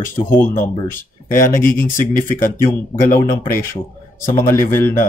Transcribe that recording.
To whole numbers. Kaya nagiging significant yung galaw ng presyo sa mga level na.